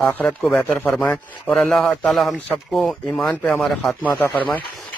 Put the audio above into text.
आखिरत को बेहतर फरमाए और अल्लाह ताला हम सबको ईमान पे हमारा ख़ात्मा अता फरमाए।